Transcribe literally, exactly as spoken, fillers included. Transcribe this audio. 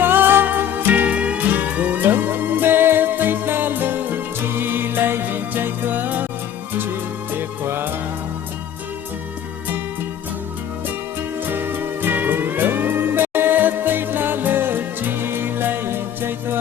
ကိုလုံးပဲသိလာလို့ကြည်လိုက်ရင်ကြိုက်သွားချစ်တဲ့ကွာကိုလုံးပဲသိလာလို့ကြည်လိုက်ရင်ကြိုက်သွား။